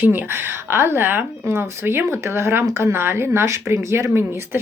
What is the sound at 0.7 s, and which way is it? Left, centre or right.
A woman's voice, right.